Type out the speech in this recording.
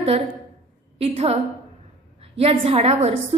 तर इथं या झाडावर.